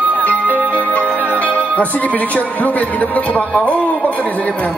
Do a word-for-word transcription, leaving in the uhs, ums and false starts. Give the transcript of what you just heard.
Ngasigi musician Blue Band gidamda kubang aho bangtani jage mayam.